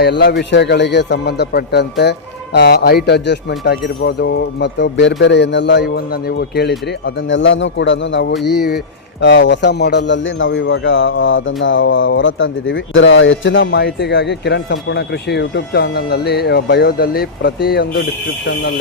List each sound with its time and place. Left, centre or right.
0.0 s speech: left